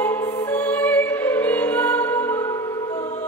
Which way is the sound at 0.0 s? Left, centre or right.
Centre.